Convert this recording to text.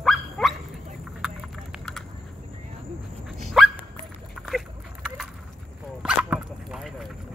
Oh, it's like the fly there.